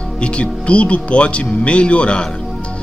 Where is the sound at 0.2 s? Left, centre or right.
Left.